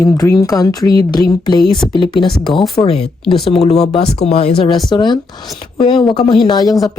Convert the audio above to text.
Yung dream country, dream place sa Pilipinas, go for it. Gusto mong lumabas, kumain sa restaurant? Well, huwag ka manghinayang sa